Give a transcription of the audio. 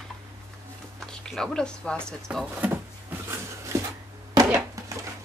Ich glaube, das war's jetzt auch. Ja.